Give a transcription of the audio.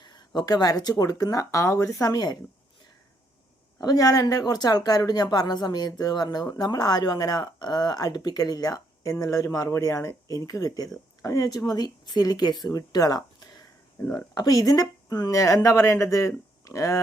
ഒക്കെ വരച്ച് കൊടുക്കുന്ന ആ ഒരു സമയമായിരുന്നു. അപ്പം ഞാൻ എന്റെ കുറച്ച് ആൾക്കാരോട് ഞാൻ പറഞ്ഞ സമയത്ത് പറഞ്ഞു, നമ്മളാരും അങ്ങനെ അടുപ്പിക്കലില്ല എന്നുള്ള ഒരു മറുപടിയാണ് എനിക്ക് കിട്ടിയത്. അപ്പം ഞാൻ വിചാരിച്ചു മതി, സില്ലി കേസ്, വിട്ടുകളാം എന്ന് പറഞ്ഞു. അപ്പോൾ ഇതിന്റെ എന്താ പറയേണ്ടത്,